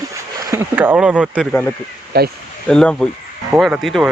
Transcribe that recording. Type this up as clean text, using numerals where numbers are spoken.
അവിടെ വന്ന് ഒറ്റ ഒരു കലക്ക്. എല്ലാം പോയി. പോയടാ, തീറ്റ പോയ.